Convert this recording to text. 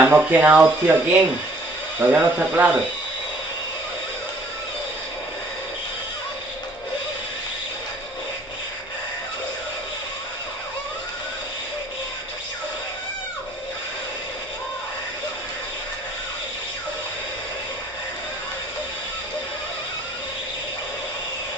Veamos quién ha hostia a quién. Todavía no está claro.